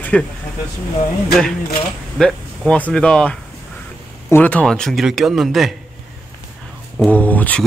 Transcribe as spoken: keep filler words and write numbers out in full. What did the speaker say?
다 됐습니다. 네. 네, 고맙습니다. 우레탄 완충기를 꼈는데, 오, 지금.